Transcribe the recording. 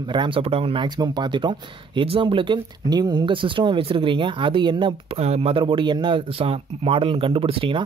RAM support ஆகும் maximum பார்த்துட்டோம். எக்ஸாம்பிளுக்கு நீங்கள் உங்கள் சிஸ்டம் வச்சுருக்கிறீங்க, அது என்ன மதர் போர்டு என்ன மாடல்னு கண்டுபிடிச்சிட்டிங்கன்னா.